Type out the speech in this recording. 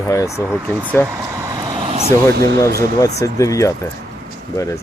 Добігає свого кінця. Сьогодні в нас вже 29 березня.